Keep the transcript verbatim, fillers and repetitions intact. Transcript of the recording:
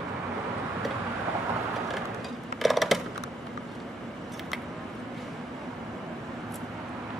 (no speech)